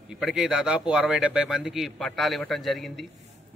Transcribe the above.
ఇప్పటికే దాదాపు 60-70 మందికి పట్టాలు ఇవ్వటం జరిగింది.